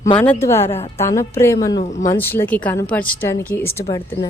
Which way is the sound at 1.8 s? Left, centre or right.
Left.